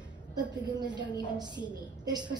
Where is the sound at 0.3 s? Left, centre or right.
Centre.